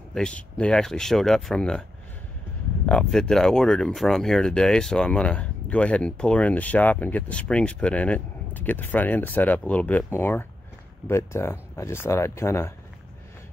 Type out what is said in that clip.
They actually showed up from the outfit that I ordered them from here today, so I'm gonna go ahead and pull her in the shop and get the springs put in it to get the front end to set up a little bit more. But I just thought I'd kind of